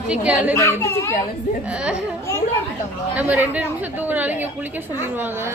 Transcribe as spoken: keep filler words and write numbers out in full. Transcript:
கிளம்பி நம்ம ரெண்டு நிமிஷம் தூங்கினாலும் இங்கே குளிக்க சொல்லிடுவாங்க.